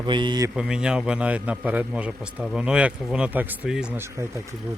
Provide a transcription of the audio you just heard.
Би її поміняв би навіть наперед, може, поставив. Ну, як воно так стоїть, значить, хай так і буде.